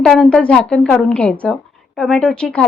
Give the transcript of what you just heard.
मिनिटानंतर झाकण काढून घ्यायचं. टोमॅटोची खाली.